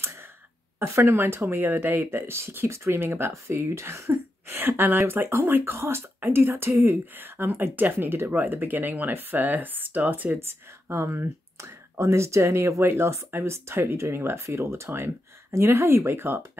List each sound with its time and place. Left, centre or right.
0.7 s speech: right
10.9 s speech: right